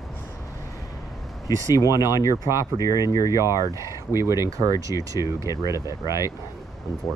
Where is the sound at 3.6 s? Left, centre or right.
Right.